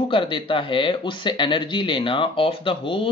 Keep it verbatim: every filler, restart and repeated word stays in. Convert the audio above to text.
कर देता है उससे एनर्जी लेना, of the host.